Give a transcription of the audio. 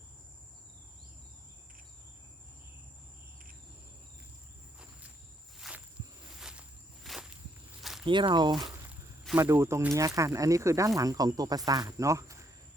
นี่เรา มาดูตรงนี้ค่ะ อันนี้คือด้านหลังของตัวปราสาทเนาะ